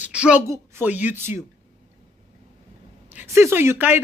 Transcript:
Struggle for YouTube. Since when you carry.